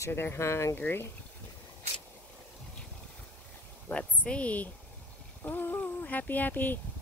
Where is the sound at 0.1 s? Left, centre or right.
Left.